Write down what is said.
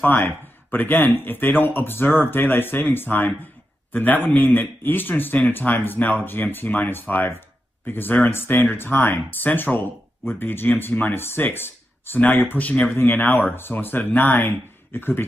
5. But again, if they don't observe daylight savings time, then that would mean that Eastern Standard Time is now GMT minus 5 because they're in standard time. Central would be GMT minus 6. So now you're pushing everything an hour. So instead of 9, it could be